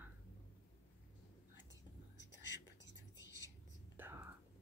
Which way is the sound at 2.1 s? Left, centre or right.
Left.